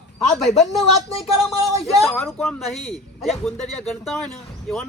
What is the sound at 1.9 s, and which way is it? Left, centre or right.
A man's voice, centre.